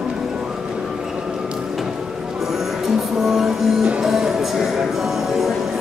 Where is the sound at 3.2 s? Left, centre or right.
Centre.